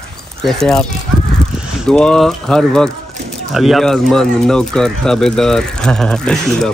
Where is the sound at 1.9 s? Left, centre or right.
Centre.